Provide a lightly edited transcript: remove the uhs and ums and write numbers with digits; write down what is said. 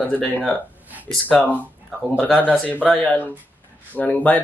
Jud nga scam. Akong barkada si Brian nga ning bayad.